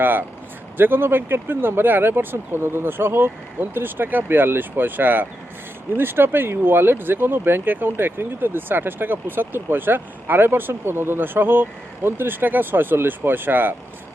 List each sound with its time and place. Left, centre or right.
0.0 s speech: right